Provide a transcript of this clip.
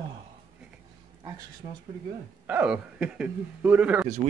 Actually smells pretty good. Oh, who would have ever? Because we.